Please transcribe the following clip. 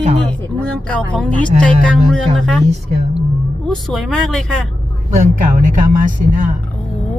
เก่า นี่เมืองเก่าของนีสใจกลางเมืองนะคะ นีสครับ อู้สวยมากเลยค่ะ เมืองเก่านะคะมาซิน่า โอ้